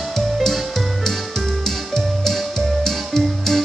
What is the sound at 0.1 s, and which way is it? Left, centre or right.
Music, centre.